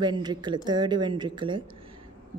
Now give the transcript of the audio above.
Ventricle, third ventricle.